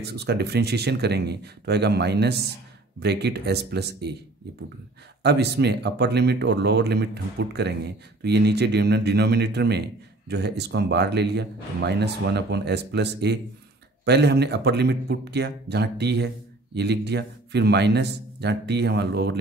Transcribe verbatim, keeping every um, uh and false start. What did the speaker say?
उसका डिफ्रेंशिएशन करेंगे तो आएगा minus bracket s plus a, ये पुट। अब इसमें अपर लिमिट और लोअर लिमिट हम पुट करेंगे तो ये नीचे डिनोमिनेटर में जो है इसको हम बाहर ले लिया, तो minus one upon s plus a। पहले हमने upper limit put किया जहाँ टी है ये लिख दिया, फिर माइनस जहाँ टी है वहाँ लोअर।